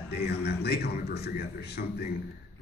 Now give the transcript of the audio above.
Day on that lake I'll never forget. There's something.